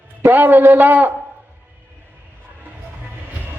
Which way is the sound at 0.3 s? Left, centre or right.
Right.